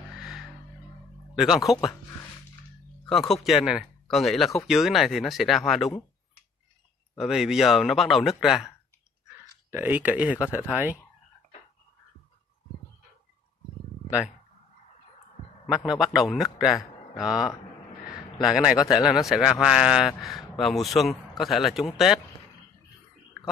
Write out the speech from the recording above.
Được có một khúc à. Có một khúc trên này này. Con nghĩ là khúc dưới này thì nó sẽ ra hoa đúng. Bởi vì bây giờ nó bắt đầu nứt ra. Để ý kỹ thì có thể thấy. Đây. Mắt nó bắt đầu nứt ra. Đó. Là cái này có thể là nó sẽ ra hoa vào mùa xuân, có thể là trúng Tết.